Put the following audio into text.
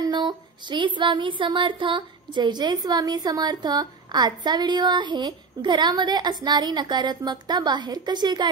श्री स्वामी समर्थ, जय जय स्वामी समर्थ. आजचा व्हिडिओ आहे घरामध्ये असणारी नकारात्मकता बाहेर कशी.